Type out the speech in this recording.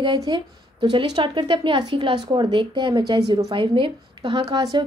गए थे। तो चलिए स्टार्ट करते हैं अपनी आज की क्लास को और देखते हैं MHI 05 में कहाँ कहाँ से।